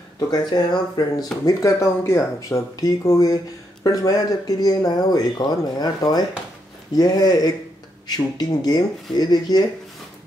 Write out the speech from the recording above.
तो कैसे हैं आप फ्रेंड्स, उम्मीद करता हूं कि आप सब ठीक होंगे। फ्रेंड्स, मैं आज आपके लिए लाया हूँ एक और नया टॉय। यह है एक शूटिंग गेम। ये देखिए।